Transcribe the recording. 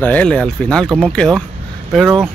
L al final cómo quedó, pero.